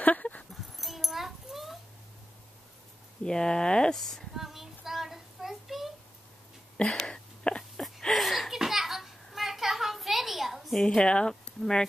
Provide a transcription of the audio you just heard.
Do you love me? Yes. Want me to throw the frisbee? Look at that on America Home Videos. Yeah, America.